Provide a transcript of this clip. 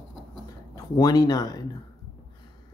29.